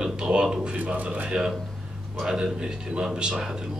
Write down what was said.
التواطؤ في بعض الأحيان وعدم الاهتمام بصحة.